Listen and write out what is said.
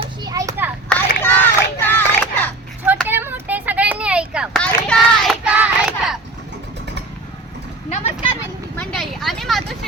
ऐका. ऐका, ऐका, ऐका. छोटे मोठे सगळ्यांनी ऐका. ऐका, ऐका, ऐका. नमस्कार मंडळी, आम्ही मातोश्री.